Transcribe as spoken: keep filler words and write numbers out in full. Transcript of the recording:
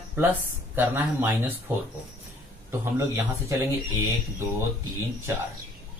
Plus करना है minus four को, तो हम लोग यहां से चलेंगे एक दो तीन चार।